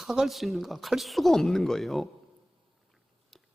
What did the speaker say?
갈 수 있는가? 갈 수가 없는 거예요.